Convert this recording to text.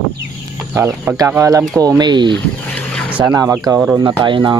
Pagkakaalam ko May, sana magkaroon na tayo ng